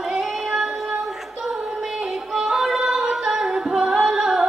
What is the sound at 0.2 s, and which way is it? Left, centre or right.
Child singing, centre.